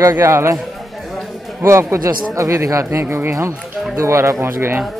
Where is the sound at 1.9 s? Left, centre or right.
Right.